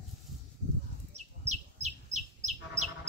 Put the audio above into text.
(no speech)